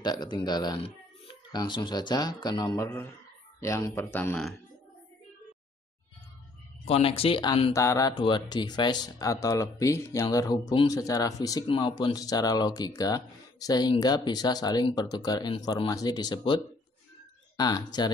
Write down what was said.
Tidak ketinggalan. Langsung saja ke nomor yang pertama. Koneksi antara dua device atau lebih yang terhubung secara fisik maupun secara logika sehingga bisa saling bertukar informasi disebut A.